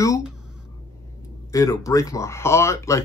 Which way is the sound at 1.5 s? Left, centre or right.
Centre.